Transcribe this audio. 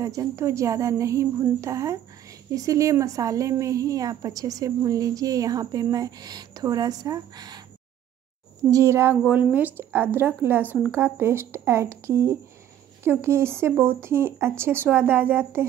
लहसुन तो ज़्यादा नहीं भूनता है, इसीलिए मसाले में ही आप अच्छे से भून लीजिए। यहाँ पे मैं थोड़ा सा जीरा, गोल मिर्च, अदरक, लहसुन का पेस्ट ऐड की, क्योंकि इससे बहुत ही अच्छे स्वाद आ जाते हैं।